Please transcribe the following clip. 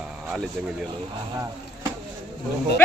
ಹಾಲಿದ್ದಂಗೆ ಇದೆಯಲ್ಲ.